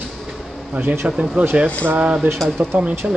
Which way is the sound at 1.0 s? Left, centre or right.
Right.